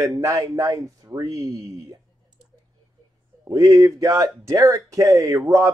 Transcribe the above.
993. We've got Derek K, Rob.